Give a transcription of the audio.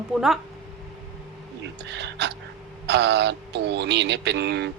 ปู่เนาะ ปู่นี่เนี่ยเป็น